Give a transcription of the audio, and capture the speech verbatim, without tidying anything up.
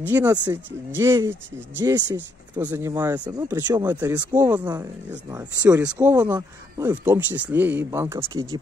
одиннадцать, девять, десять, кто занимается. Ну, причем это рискованно, не знаю, все рискованно, ну и в том числе и банковский депозит.